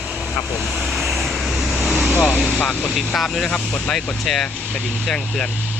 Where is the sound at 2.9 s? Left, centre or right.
Centre.